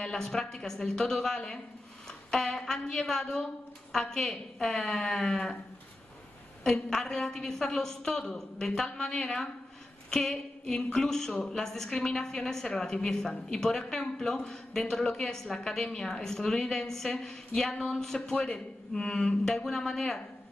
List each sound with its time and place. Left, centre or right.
0.0 s a woman's voice: centre
6.6 s a woman's voice: centre